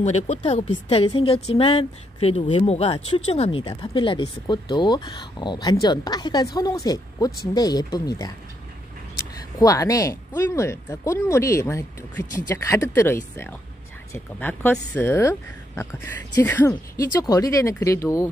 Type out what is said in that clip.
식물의 꽃하고 비슷하게 생겼지만 그래도 외모가 출중합니다. 파필라리스 꽃도 완전 빨간 선홍색 꽃인데 예쁩니다. 그 안에 꿀물, 그러니까 꽃물이 그 진짜 가득 들어있어요. 자, 제 거 마커스. 지금 이쪽 거리대는 그래도.